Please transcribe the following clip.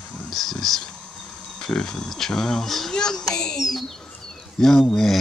It's just proof of the trails. Young man. Young man.